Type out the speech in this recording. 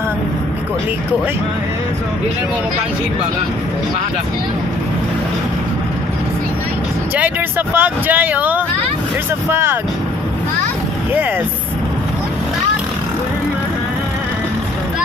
Liko-liko eh. Di na mo mapansin ba nga? Mahada. Jai, there's a fog, Jai, oh. There's a fog. Yes.